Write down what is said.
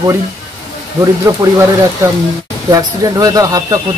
গরিব দরিদ্র পরিবারের একটা অ্যাক্সিডেন্ট হয়ে তার হাতটা ক্ষতি।